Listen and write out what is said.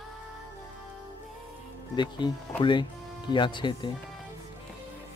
দেখি খুলে কি আছে এতে।